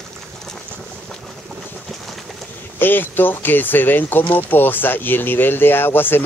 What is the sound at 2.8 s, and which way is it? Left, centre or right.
Speech, left.